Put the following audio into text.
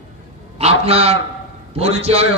আপনার পরিচয়।